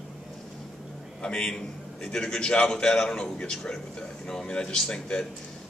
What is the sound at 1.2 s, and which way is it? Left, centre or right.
A man's voice, centre.